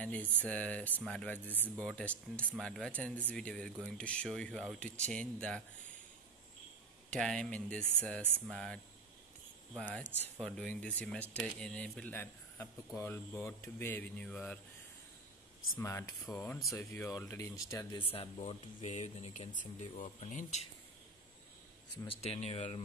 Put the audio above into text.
And it's a smartwatch. This is boAt Xtend smartwatch, and in this video we are going to show you how to change the time in this smartwatch. For doing this, you must enable an app called boAt Wave in your smartphone. So if you already installed this app boAt Wave, then you can simply open it. So you must turn your